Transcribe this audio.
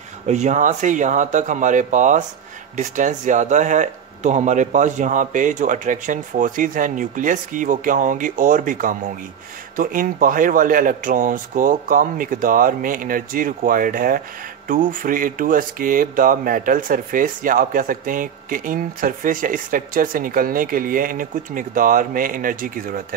और यहाँ से यहाँ तक हमारे पास डिस्टेंस ज़्यादा है, तो हमारे पास यहाँ पे जो अट्रैक्शन फोर्सेस हैं न्यूक्लियस की, वो क्या होंगी? और भी कम होंगी। तो इन बाहर वाले इलेक्ट्रॉन्स को कम मिकदार में एनर्जी रिक्वायर्ड है to escape the metal surface, या आप कह सकते हैं कि इन सरफेस या इस स्ट्रक्चर से निकलने के लिए इन्हें कुछ मिकदार में एनर्जी की ज़रूरत है।